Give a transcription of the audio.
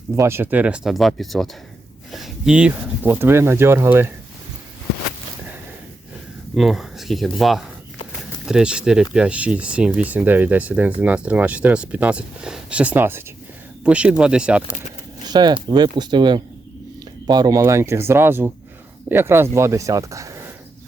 2400, 2500. І плотви надьоргали. Ну, скільки? 2, 3, 4, 5, 6, 7, 8, 9, 10, 11, 12, 13, 14, 15, 16. Почти два десятка. Ще випустили пару маленьких зразу. Якраз два десятка.